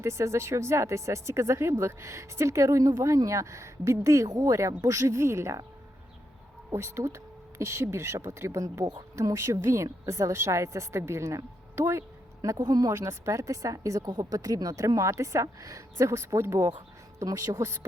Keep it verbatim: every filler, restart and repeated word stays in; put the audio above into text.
За що взятися, стільки загиблих, стільки руйнування, біди, горя, божевілля. Ось тут іще більше потрібен Бог, тому що Він залишається стабільним. Той, на кого можна спертися і за кого потрібно триматися, це Господь Бог, тому що Господь.